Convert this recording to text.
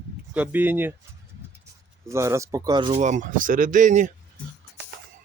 В кабіні. Зараз покажу вам всередині.